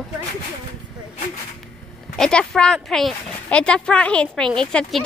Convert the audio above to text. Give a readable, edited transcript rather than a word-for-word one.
It's a front handspring, except you